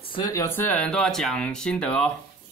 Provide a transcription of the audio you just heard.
有吃的人都要讲心得哦。